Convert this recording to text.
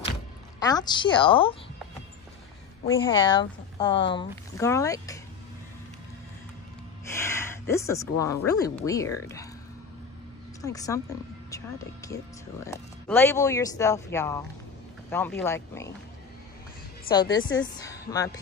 Out here, we have garlic. This is growing really weird. It's like something tried to get to it. Label your stuff, y'all. Don't be like me. So this is my